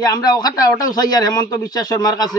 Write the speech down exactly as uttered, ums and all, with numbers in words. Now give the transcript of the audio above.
আমরা ওখানটা ওটাও চাই আর হিমন্ত বিশ্ব শর্মার কাছে।